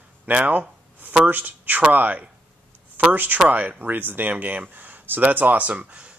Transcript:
Now, first try. First try, it reads the damn game. So that's awesome.